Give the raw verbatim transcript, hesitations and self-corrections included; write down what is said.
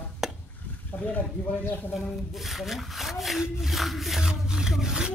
Sabi niya, naghiwalay na sila ng kanya. Ay, yun yung.